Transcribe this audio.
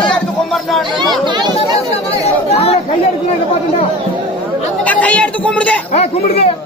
கையெடுத்து கும்பிடுது. கும்பிடுது.